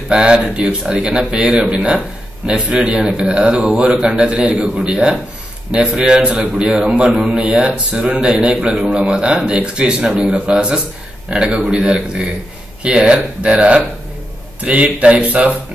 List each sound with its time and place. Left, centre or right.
0.1 s speech: centre
7.3 s speech: right